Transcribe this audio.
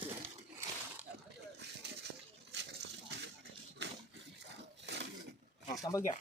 സംഭവിക്കാം.